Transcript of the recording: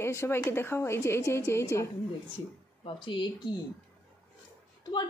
সবাইকে দেখাও, এই যে এই যে এই যে এই যে দেখছি, ভাবছি এ কি তোমার।